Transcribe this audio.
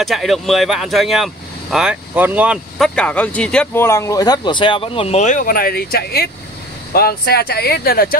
Chạy được 10 vạn cho anh em. Đấy, còn ngon, tất cả các chi tiết vô lăng nội thất của xe vẫn còn mới, và con này thì chạy ít. Vâng, xe chạy ít nên là chất.